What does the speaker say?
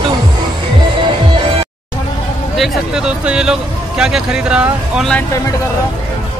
देख सकते हो दोस्तों ये लोग क्या क्या खरीद रहा है, ऑनलाइन पेमेंट कर रहा।